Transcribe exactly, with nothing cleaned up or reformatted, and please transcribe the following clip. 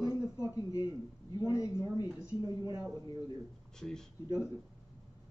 Playing the fucking game. You want to ignore me? Does he know you went out with me earlier? Sheesh. He doesn't.